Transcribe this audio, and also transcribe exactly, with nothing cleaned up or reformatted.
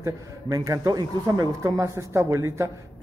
Me encantó, incluso me gustó más esta abuelita.